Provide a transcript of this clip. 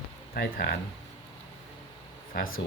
ใต้ฐาน ฝาสูบ